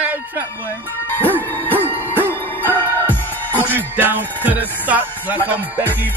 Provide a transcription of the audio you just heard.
Trap boy. Gucci down to the socks like I'm Becky.